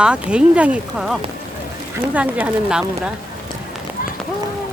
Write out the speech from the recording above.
굉장히 커요. 장산지 하는 나무라.